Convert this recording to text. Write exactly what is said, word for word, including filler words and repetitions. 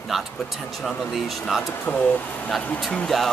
Not to put tension on the leash, not to pull, not to be tuned out.